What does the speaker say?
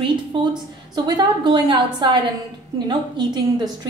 Street foods. So without going outside and eating the street